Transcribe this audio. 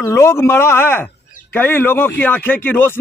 लोग मरा है, कई लोगों की आंखें की रोशनी।